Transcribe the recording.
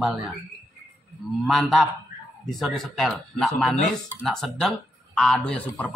Sambalnya. Mantap, bisa disetel. Nak manis, nak sedang, ado yang super.